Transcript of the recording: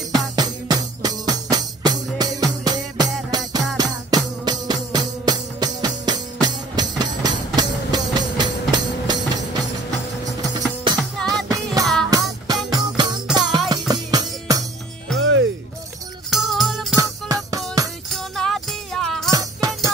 পাখির মতো উড়ে উড়ে বেড়ায় সারাক্ষণ। সোনা দিয়া হাত কেন বান্ধাইলি? বকুল ফুল বকুল ফুল সোনা দিয়া হাত কেন।